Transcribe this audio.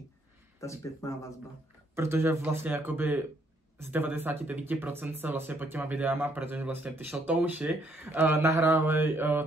Ta zpětná vazba. Protože vlastně jakoby z 99% se vlastně pod těma videama, protože vlastně ty šotouši nahrávají.